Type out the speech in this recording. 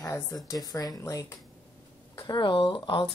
Has a different like curl all.